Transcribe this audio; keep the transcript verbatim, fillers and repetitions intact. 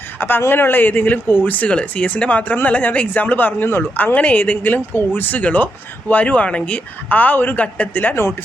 അപ്പോൾ അങ്ങനെയുള്ള ഏതെങ്കിലും കോഴ്സുകൾ, സി എസിന്റെ മാത്രം എന്നല്ല, ഞാനൊരു എക്സാമ്പിൾ പറഞ്ഞു എന്നുള്ളൂ. അങ്ങനെ ഏതെങ്കിലും കോഴ്സുകളോ വരുവാണെങ്കിൽ ആ ഒരു ഘട്ടത്തിലെ നോട്ടിഫിക്കേഷൻ.